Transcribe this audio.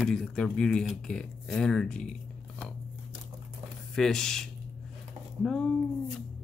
Like their beauty, I get energy. Oh, fish. No.